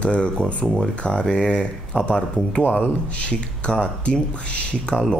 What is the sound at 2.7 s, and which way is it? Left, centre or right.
Speech, left.